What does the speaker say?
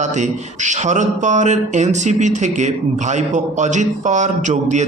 তাতে শরদ পাওয়ারের এনসিপি থেকে ভাইপো অজিত পাওয়ার যোগ দিয়ে।